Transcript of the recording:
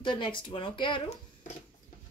The next one, okay, Aru?